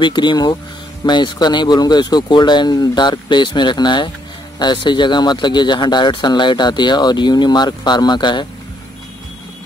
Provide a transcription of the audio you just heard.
भी क्रीम हो, मैं इसका नहीं बोलूँगा, इसको cold and dark place में रखना है। ऐसी जगह मत लगिए जहाँ डायरेक्ट सनलाइट आती है। और यूनिमार्क फार्मा का है।